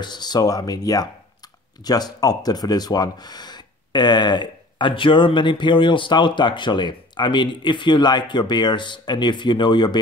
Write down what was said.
So, I mean, yeah, just opted for this one. A German Imperial Stout, actually. I mean, if you like your beers and if you know your beer.